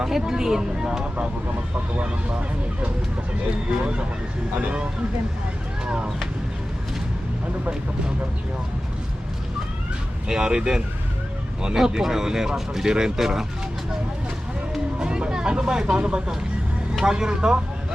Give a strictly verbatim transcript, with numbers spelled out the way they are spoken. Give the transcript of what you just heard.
Edlin. Kailangan bago ka magpagawa ng bahay, may permit ka sa L G U, sa munisipyo. Ano? Oh. Ano ba ito property nyo? May-ari din. Owner din siya, owner. Hindi renter ah. Ano ba, ano ba ito? Ano ba ito? Kalye ito?